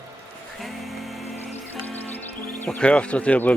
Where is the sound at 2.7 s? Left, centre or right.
Centre.